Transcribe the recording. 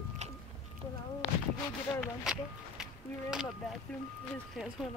When I went to go get our lunch, we were in the bathroom. His pants went.